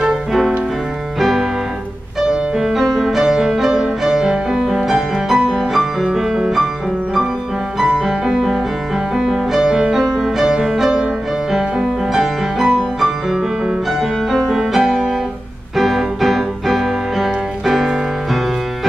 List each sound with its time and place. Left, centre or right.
2.2 s music: centre
2.8 s music: centre
3.1 s music: centre
6.1 s music: centre
7.8 s music: centre
9.9 s music: centre
10.4 s music: centre
14.5 s music: centre